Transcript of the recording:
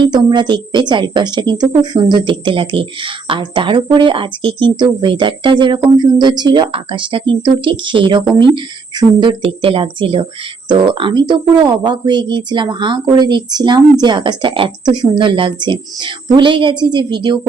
তোমরা দেখবে চারিপাশটা কিন্তু খুব সুন্দর দেখতে লাগে। আর তার উপরে আজকে কিন্তু ওয়েদারটা যেরকম সুন্দর ছিল, আকাশটা কিন্তু ঠিক সেই রকমই সুন্দর দেখতে লাগছিল। তো আমি তো পুরো অবাক হয়ে গিয়েছিলাম, হাঁ করে দেখছিলাম যে আকাশটা এত সুন্দর লাগছে। ভুলেই গেছি যে ভিডিও।